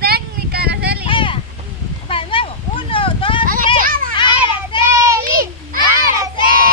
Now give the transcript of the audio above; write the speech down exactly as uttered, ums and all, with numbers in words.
Técnica, Araceli. Va de nuevo. Uno, dos, tres. Araceli, Araceli.